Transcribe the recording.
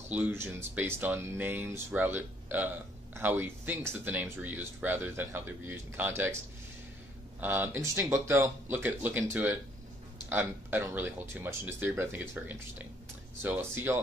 Conclusions based on names rather how he thinks that the names were used rather than how they were used in context. Interesting book though. Look into it. I don't really hold too much into his theory, but I think it's very interesting. So I'll see y'all.